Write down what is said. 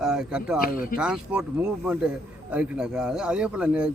Transport movement இருக்குனாக்கா அதே போல்.